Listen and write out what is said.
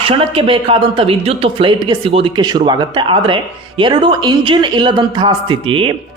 ಕ್ಷಣಕ್ಕೆ ಬೇಕಾದಂಥ ವಿದ್ಯುತ್ ಫ್ಲೈಟ್ಗೆ ಸಿಗೋದಿಕ್ಕೆ ಶುರುವಾಗುತ್ತೆ. ಆದರೆ ಎರಡು ಇಂಜಿನ್ ಇಲ್ಲದಂತಹ ಸ್ಥಿತಿ.